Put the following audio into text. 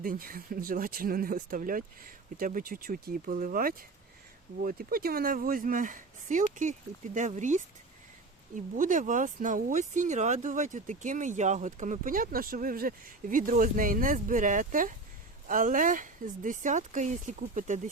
День желательно не оставлять, хоча б чуть-чуть її поливати. Вот. І потім вона візьме силки і піде в ріст. І буде вас на осінь радувати такими ягодками. Понятно, що ви вже відро з неї не зберете, але з десятка, якщо купите.